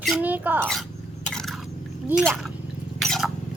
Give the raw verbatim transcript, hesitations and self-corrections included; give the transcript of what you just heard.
ทีนี้ก็ เยี่ยม